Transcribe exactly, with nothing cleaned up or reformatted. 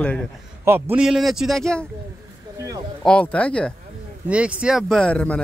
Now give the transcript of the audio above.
Xo'p, buni yili necha aka? Olti aka. Nexia bir mana.